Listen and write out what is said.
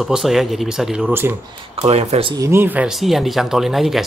Pose ya, jadi bisa dilurusin. Kalau yang versi ini versi yang dicantolin aja guys.